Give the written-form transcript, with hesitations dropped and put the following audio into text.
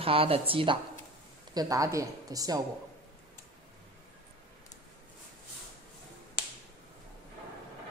它的击打这个打点的效果。